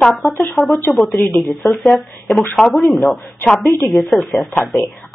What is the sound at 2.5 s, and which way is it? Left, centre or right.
Speech, centre.